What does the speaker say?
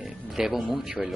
Debo mucho el